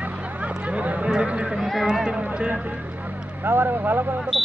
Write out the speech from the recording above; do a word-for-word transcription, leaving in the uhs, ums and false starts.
चलो झारखंड।